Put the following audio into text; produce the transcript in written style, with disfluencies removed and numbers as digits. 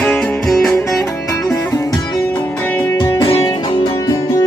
(no speech)